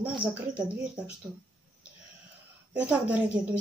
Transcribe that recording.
Закрыта дверь, так что. Итак, дорогие друзья.